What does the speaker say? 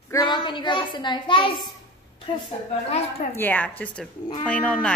Grandma, can you grab us a knife, please? That's perfect. That's perfect. Yeah, just a plain old knife.